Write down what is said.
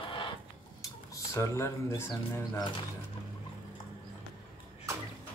Sarıların desenleri daha güzel. Şöyle.